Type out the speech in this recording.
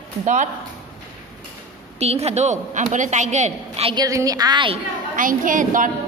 Dot T wngkha do. Ang pore tiger. Tiger ni I. I khe dot.